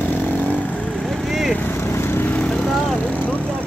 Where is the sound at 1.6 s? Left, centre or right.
Left.